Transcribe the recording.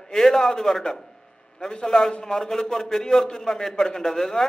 7வது வருடம் நபி ஸல்லல்லாஹு அலைஹி வஸல்லம் அவர்களுக்கு ஒரு பெரிய ஒரு துன்பம் ஏற்படுகின்றது. அதுதான்.